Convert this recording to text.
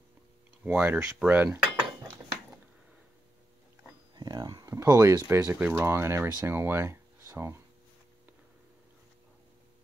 Wider spread. Yeah, the pulley is basically wrong in every single way. So.